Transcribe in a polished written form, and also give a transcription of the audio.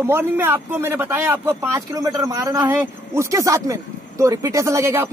Morning में आपको मैंने बताया आपको 5 किलोमीटर मारना है, उसके साथ में 2 रिपीटेशन लगेगा।